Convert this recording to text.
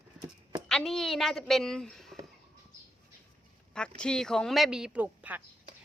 อันนี้น่าจะเป็น ผักชีของแม่บีปลูกผัก